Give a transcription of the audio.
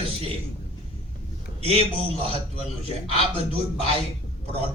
છે એ બહુ મહત્વનું છે. આ બધું બાય પ્રોડક્ટ.